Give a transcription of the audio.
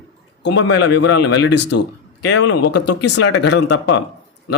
కుంభమేళా వివరాలను వెల్లడిస్తూ కేవలం ఒక తొక్కిసలాట ఘటన తప్ప.